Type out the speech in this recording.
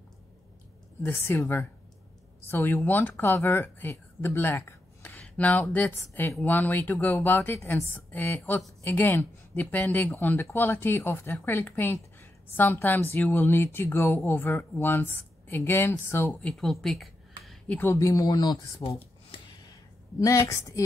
the silver. So you won't cover the black. Now that's one way to go about it, and again, depending on the quality of the acrylic paint, sometimes you will need to go over once again, so it will be more noticeable. Next.